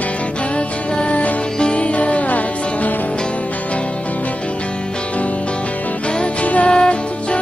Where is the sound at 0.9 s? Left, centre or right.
Left.